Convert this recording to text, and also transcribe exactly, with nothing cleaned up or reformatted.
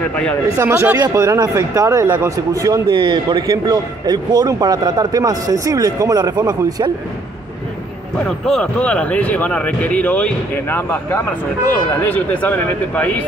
El país adelante. ¿Esas mayorías podrán afectar la consecución de, por ejemplo, el quórum para tratar temas sensibles como la reforma judicial? Bueno, todas, todas las leyes van a requerir hoy en ambas cámaras, sobre todo las leyes, ustedes saben, en este país.